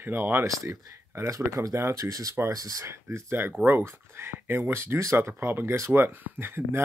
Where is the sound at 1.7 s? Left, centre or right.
Right.